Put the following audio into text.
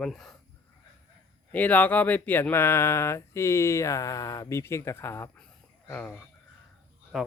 มัน นี่เราก็ไปเปลี่ยนมาที่ บีพิกนะครับ เรา